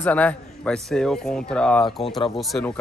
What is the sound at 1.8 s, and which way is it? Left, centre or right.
Speech, centre.